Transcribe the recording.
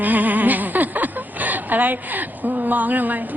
อะไรมองทำไม